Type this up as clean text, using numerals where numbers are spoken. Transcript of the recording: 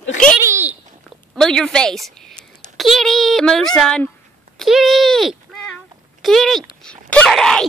Kitty! Move your face. Kitty! Move, son. Kitty! Kitty! Kitty!